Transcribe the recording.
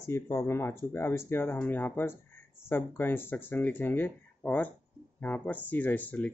ये प्रॉब्लम आ चुका है। अब इसके बाद हम यहाँ पर सब का इंस्ट्रक्शन लिखेंगे और यहाँ पर सी रजिस्टर लिखेंगे।